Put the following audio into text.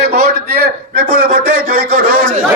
Vote দিয়ে বিপুল ভোটে জয়ী করুন।